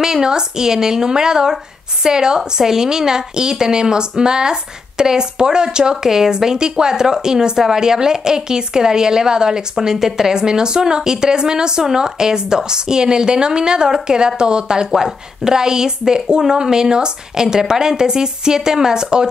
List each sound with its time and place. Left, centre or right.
0.0 s speech: centre